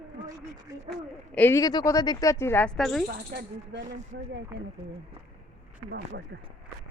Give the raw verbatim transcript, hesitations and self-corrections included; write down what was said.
এইদিকে তো কোথায় দেখতে পাচ্ছিস রাস্তা তুই? পাটা ডিসব্যালেন্স হয়ে যায় কেন কে বাবাটা।